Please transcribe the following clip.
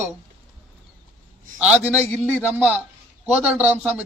ಆ ದಿನ ಇಲ್ಲಿ ನಮ್ಮ ಕೋದಂಡರಾಮಸ್ವಾಮಿ.